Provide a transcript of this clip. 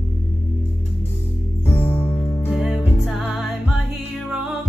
Every time I hear.